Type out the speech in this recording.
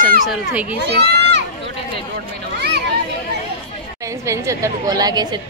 શરૂ થઈ ગઈ છે. બેન, તડકો લાગે છે.